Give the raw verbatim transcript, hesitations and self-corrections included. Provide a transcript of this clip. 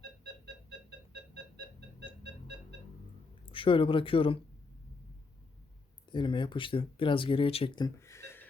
Şöyle bırakıyorum. Elime yapıştı. Biraz geriye çektim.